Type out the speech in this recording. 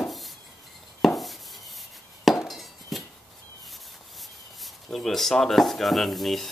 A little bit of sawdust got underneath.